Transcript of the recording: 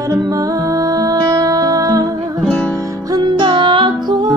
Handa ako.